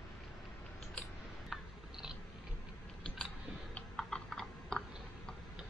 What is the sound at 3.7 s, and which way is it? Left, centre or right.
Typing, centre.